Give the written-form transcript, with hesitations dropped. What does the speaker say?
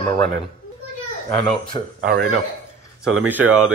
Running. I know, I already know. So let me show you all.